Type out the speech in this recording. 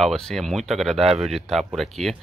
Assim, é muito agradável de estar por aqui.